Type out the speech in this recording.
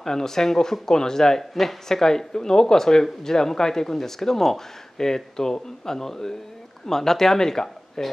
戦後復興の時代ね、世界の多くはそういう時代を迎えていくんですけども、ラテンアメリカ。